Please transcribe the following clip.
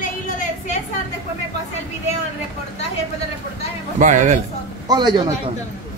Leí lo de César, después me pasé el video, el reportaje, después del reportaje me pasé. Vaya, dale. Hola, Jonathan.